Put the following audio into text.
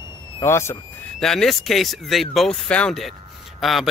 Awesome. Now in this case, they both found it, but